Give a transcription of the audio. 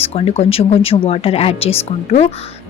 చేసుకోండి, కొంచెం కొంచెం వాటర్ యాడ్ చేసుకుంటూ.